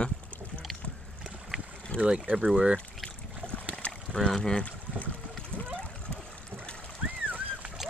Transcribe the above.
They're like everywhere around here.